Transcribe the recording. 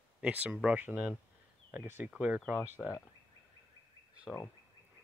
Need some brushing in. I can see clear across that. So.